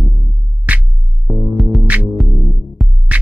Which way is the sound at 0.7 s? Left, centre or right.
Centre.